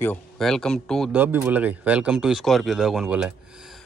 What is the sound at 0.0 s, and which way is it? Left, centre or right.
Speech, centre.